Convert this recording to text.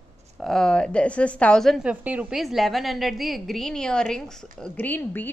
This is 1050 rupees. 1100 the green earrings, green bead.